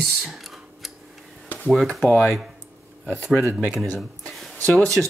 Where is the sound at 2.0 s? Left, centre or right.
Centre.